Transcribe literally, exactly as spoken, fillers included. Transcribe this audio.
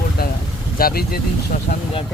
যাবি যেদিন শ্মশান ঘাটে।